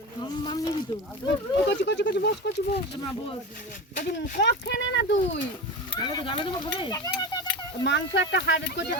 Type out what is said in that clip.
মাম নিবি তো? কচি কচি কচি বস, কচি বস। না বস। কচি কক খেয়ে নে না তুই। তাহলে তো গালে দেবো খাবে। মাংস একটা হাড় কচি।